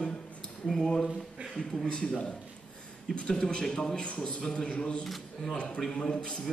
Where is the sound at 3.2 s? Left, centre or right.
Centre.